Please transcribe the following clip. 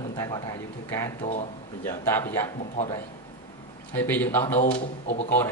ប៉ុន្តែគាត់ថាយើងធ្វើការត ប្រយ័ត្ន តាប្រយ័ត្នបំផុតហើយហើយពេលយើងដោះដូរឧបករណ៍។